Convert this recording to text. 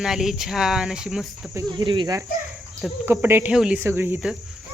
आली छान अशी मस्तपैकी हिरवीगार. तर कपडे ठेवली सगळी इथं.